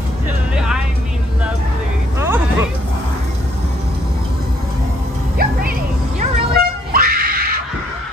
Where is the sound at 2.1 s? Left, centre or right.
Centre.